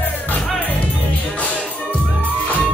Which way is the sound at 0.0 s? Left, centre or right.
Left.